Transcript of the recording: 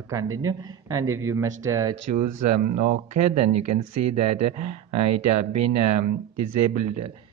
Continue, and if you must choose OK, then you can see that it have been disabled.